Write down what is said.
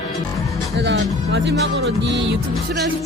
내가 마지막으로 네 유튜브 출연했을.